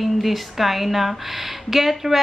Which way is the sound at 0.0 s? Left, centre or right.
Centre.